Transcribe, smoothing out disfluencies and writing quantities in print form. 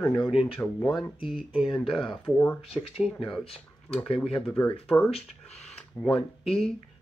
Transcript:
Note into 1 E and a, 4 16th notes. Okay, we have the very first 1 E,